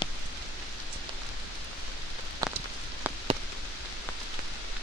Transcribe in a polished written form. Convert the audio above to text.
(no speech)